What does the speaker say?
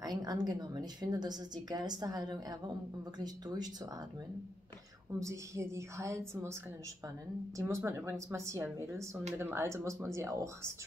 Angenommen. Ich finde, das ist die geilste Haltung ever, um wirklich durchzuatmen, um sich hier die Halsmuskeln entspannen. Die muss man übrigens massieren, Mädels, und mit dem Alter muss man sie auch.